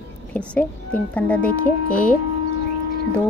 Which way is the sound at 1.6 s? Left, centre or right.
Left.